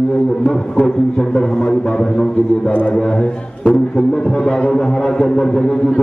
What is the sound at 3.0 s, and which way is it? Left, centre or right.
A man's voice, centre.